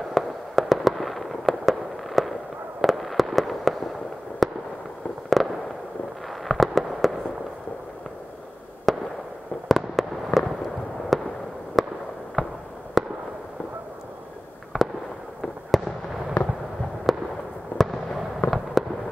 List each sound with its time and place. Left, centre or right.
0.1 s fireworks: centre
8.9 s fireworks: centre
14.7 s fireworks: centre
16.4 s fireworks: left
17.1 s fireworks: centre
18.4 s fireworks: left